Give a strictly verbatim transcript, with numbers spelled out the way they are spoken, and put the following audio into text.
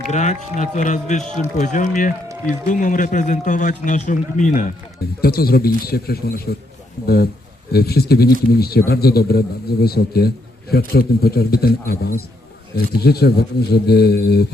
Grać na coraz wyższym poziomie i z dumą reprezentować naszą gminę. To, co zrobiliście, przeszło nasze, bo wszystkie wyniki mieliście bardzo dobre, bardzo wysokie. Świadczy o tym chociażby ten awans. Życzę Wam, żeby